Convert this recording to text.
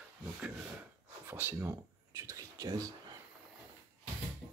Donc forcément, tu tries de cases.